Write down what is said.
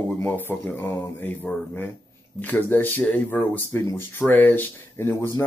With motherfucking Aye Verb, man. Because that shit Aye Verb was spitting was trash, and it was not.